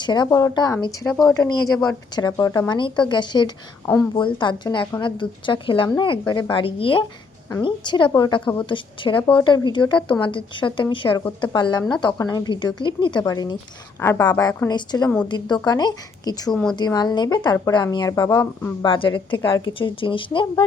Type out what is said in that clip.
ছেঁড়া পরোটা, আমি ছেঁড়া পরোটা নিয়ে যাবো। আর ছেঁড়া পরোটা মানেই তো গ্যাসের অম্বল, তার জন্য এখন আর দুধ চা খেলাম না, একবারে বাড়ি গিয়ে আমি ছেঁড়া পরোটা খাবো। তো ছেঁড়া পরোটার ভিডিওটা তোমাদের সাথে আমি শেয়ার করতে পারলাম না, তখন আমি ভিডিও ক্লিপ নিতে পারিনি। আর বাবা এখন এসেছিলো মুদির দোকানে, কিছু মুদি মাল নেবে, তারপরে আমি আর বাবা বাজারের থেকে আর কিছু জিনিস নিয়ে।